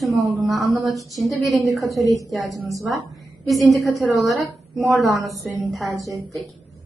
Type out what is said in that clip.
Olduğunu anlamak için de bir indikatöre ihtiyacımız var. Biz indikatör olarak mor lahana suyunu tercih ettik.